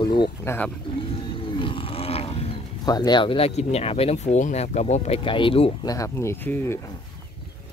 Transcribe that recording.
ลูกนะครับ ขวาดแล้วเวลากินหญ้าไปน้ำฝูงนะครับก็บ่ไปไกลลูกนะครับ นี่คือ